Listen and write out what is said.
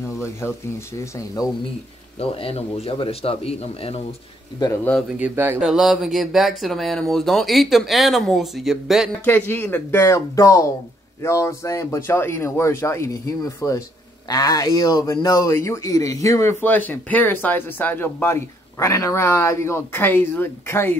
Look healthy and shit. This ain't no meat, no animals. Y'all better stop eating them animals. You better love and get back. You better love and get back to them animals. Don't eat them animals. You better catch you eating a damn dog. You know what I'm saying? But y'all eating worse. Y'all eating human flesh. Ah, you don't even know it. You eating human flesh and parasites inside your body. Running around, you going crazy, looking crazy.